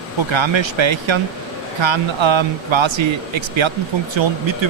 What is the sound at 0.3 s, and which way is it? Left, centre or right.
Speech, right.